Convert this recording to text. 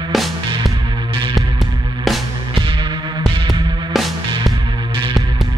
(no speech)